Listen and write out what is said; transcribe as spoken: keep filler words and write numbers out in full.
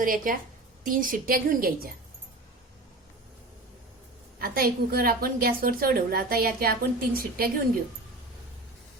याच्या तीन शिट्ट्या घेऊन घ्यायच्या. आता हे कुकर आपण गॅसवर चढवलं. आता याच्या आपण तीन शिट्ट्या घेऊन घेऊ.